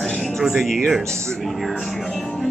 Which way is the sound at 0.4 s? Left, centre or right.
Centre.